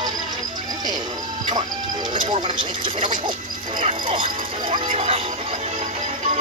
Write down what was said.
Come on, let's borrow one of his lanterns and find our way home.